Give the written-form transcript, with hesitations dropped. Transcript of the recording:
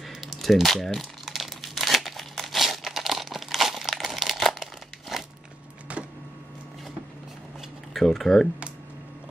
Tin can. Code card.